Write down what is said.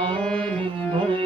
भर।